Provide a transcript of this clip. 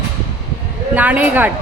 Naneghat.